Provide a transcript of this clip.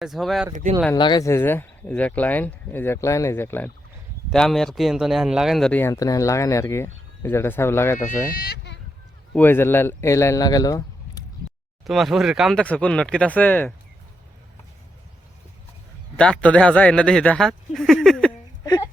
সবাই আর কি তিন লাইন লাগাইছে, যে এই যে এক লাইন, এই যে এক লাইন, এই যে এক লাইন। তা আমি আর কি এন্তনে এখন লাগাই ধরি, এন্তনে এখন লাগাই আর কি। এই যে একটা সাহেব লাগাইতেছে, ওই যে এই লাইন লাগাইলো। তোমার শরীর কাম দেখছো কোন নটকিত আছে? দাঁত তো দেখা যায় না, দেখি দাঁত।